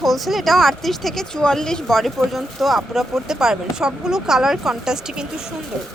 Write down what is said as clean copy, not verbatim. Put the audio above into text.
Wholesale. এটাও 38 থেকে 44 body পর্যন্ত আপুরা পড়তে পারবেন। সবগুলো কালার কন্ট্রাস্টই কিন্তু সুন্দর।